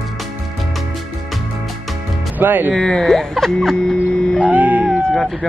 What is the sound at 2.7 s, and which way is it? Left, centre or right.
Speech, centre.